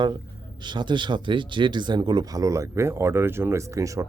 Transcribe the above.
সাথে সাথে যে ডিজাইনগুলো ভালো লাগবে অর্ডারের জন্য স্ক্রিনশট।